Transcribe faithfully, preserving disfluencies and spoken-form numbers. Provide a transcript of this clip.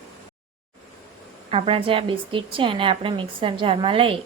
આપણા જે આ બિસ્કિટ છે એને આપણે મિક્સર જારમાં લઈ.